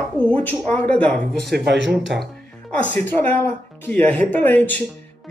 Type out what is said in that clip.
O útil ao agradável. Você vai juntar a citronela, que é repelente,